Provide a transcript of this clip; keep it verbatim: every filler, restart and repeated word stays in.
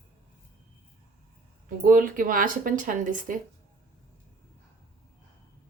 गोल किंवा असे पण छान दिसते.